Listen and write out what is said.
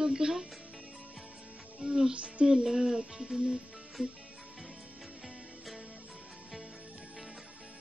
Autographe? Oh, Stella, tu.